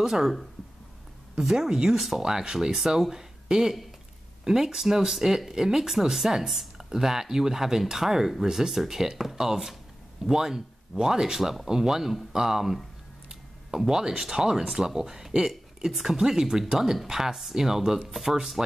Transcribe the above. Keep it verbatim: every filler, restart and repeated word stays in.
Those are very useful, actually. So it makes no it, it makes no sense that you would have an entire resistor kit of one wattage level, one um, wattage tolerance level. It it's completely redundant past, you know, the first like.